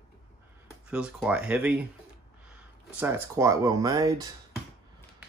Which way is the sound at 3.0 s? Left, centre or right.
Centre.